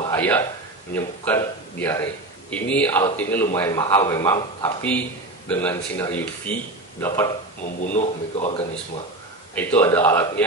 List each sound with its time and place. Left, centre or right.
0.0 s a man's voice: centre
7.6 s speech: left
9.6 s a man's voice: centre